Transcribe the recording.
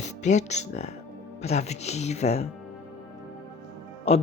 Bezpieczne, prawdziwe.